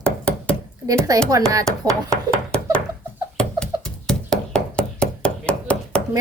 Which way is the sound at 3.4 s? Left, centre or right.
Centre.